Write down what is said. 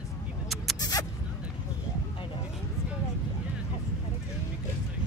I know.